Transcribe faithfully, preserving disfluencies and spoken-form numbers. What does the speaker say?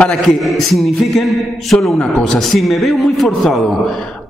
Para que signifiquen solo una cosa. Si me veo muy forzado